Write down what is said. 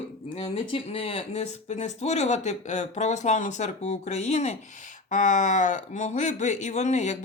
Не створювати Православну церкву України, а могли би і вони, якби.